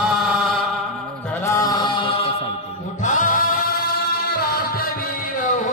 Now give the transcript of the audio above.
चला उठा राष्ट्रवीर.